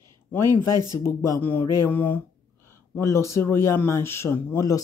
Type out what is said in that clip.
Wọ́n invite gbogbo àwọn ọ̀rẹ́ wọn, wọ́n lọ sí Royal Mansion, wọ́n lọ.